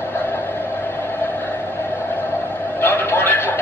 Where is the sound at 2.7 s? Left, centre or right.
Left.